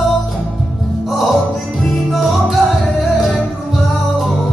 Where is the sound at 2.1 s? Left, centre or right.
Centre.